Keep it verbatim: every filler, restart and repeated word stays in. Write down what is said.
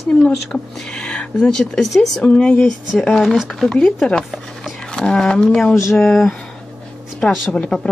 Немножко. Значит, здесь у меня есть несколько глиттеров. Меня уже спрашивали попробовать.